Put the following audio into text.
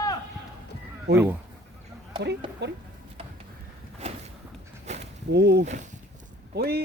아이고. 허리? 허리? 오. 오이.